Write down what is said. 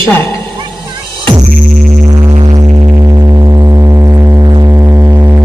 Check.